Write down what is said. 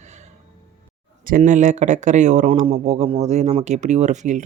சென்னையில் கடற்கரையோரம் நம்ம போகும்போது நமக்கு எப்படி ஒரு ஃபீல்.